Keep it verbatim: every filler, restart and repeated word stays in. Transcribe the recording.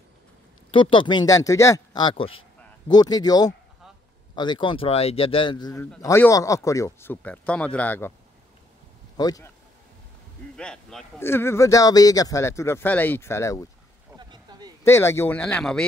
Tudtok mindent, ugye, Ákos? Gutnid jó? Azért kontrollálj egyet, de ha jó, akkor jó. Szuper. Tama drága. Hogy? De a vége fele, tudod, fele így, fele úgy. Tényleg jó, nem a vége.